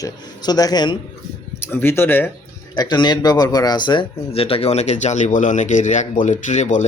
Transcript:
So দেখেন ভিতরে একটা নেট ব্যবহার করা আছে, যেটাকে অনেকে জালি বলে, অনেকে র্যাক বলে, ট্রে বলে।